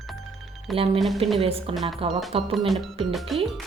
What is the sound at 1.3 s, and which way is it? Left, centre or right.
Speech, right.